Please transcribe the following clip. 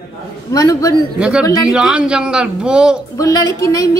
मनु लेकिन वीरान जंगल वो लड़की नहीं।